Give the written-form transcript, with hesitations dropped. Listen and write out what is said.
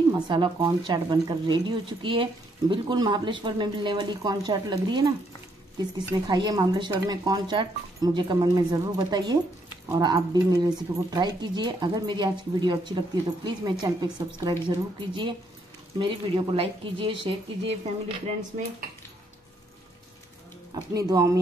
मसाला corn चाट बनकर ready हो चुकी है। बिल्कुल महाबलेश्वर में मिलने वाली कॉर्न चाट लग रही है ना। किस किसने खाई है महाबलेश्वर में कॉर्न चाट, मुझे कमेंट में ज़रूर बताइए। और आप भी मेरी रेसिपी को ट्राई कीजिए। अगर मेरी आज की वीडियो अच्छी लगती है तो प्लीज़ मेरे चैनल पर सब्सक्राइब ज़रूर कीजिए। मेरी वीडियो को लाइक कीजिए, शेयर कीजिए फैमिली फ्रेंड्स में। अपनी दुआओं में।